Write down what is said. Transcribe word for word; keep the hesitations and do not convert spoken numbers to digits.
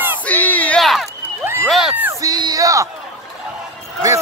Россия! Россия! This